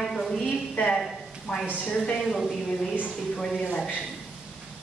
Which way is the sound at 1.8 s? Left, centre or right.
Left.